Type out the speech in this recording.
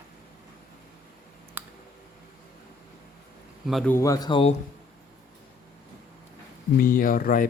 มาดูว่าเขา มีอะไร